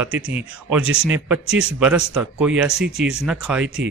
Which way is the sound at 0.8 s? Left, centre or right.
Right.